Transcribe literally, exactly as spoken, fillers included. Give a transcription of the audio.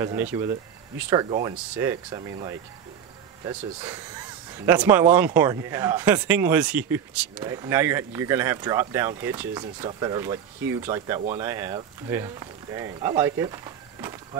Has an issue with it. You start going six, I mean, like, that's just... That's my Longhorn. Yeah. That thing was huge. Right? Now you're you're gonna have drop down hitches and stuff that are like huge, like that one I have. Oh, yeah. Dang. I like it.